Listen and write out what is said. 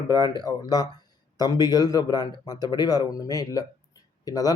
Brand, அவ்வளோதான். தம்பிகள்ன்ற brand, மற்றபடி வேறு ஒன்றுமே இல்லை. என்னதான்.